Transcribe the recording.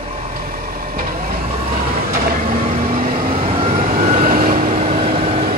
(no speech)